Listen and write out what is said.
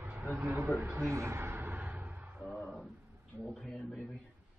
Does need a little bit of cleaning. A little pan maybe.